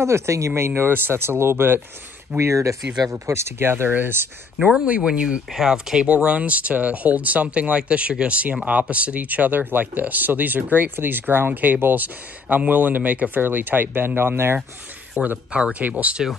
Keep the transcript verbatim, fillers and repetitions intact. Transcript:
Another thing you may notice that's a little bit weird if you've ever put together is normally when you have cable runs to hold something like this, you're gonna see them opposite each other like this. So these are great for these ground cables. I'm willing to make a fairly tight bend on there, or the power cables too.